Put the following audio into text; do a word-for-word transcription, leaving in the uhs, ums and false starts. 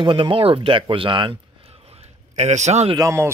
When the mower deck was on, and it sounded almost